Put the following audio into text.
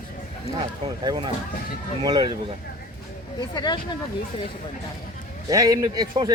না, খাইবো না, ময়লা হয়ে যাবো গা। এই সাইডে আসবেন ভাবি, এই সাইডে এসে পড়েন তাহলে। হ্যাঁ, এমনি এক সমস্যা।